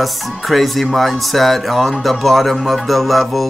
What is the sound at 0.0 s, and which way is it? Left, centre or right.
Speech, centre.